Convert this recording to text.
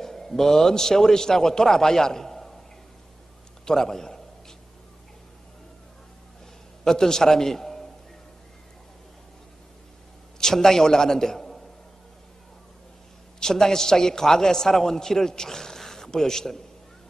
먼 세월이 지나고 돌아봐야 알아요. 돌아봐야 알아요. 어떤 사람이 천당에 올라갔는데 천당에서 자기 과거에 살아온 길을 쫙 보여주시더니.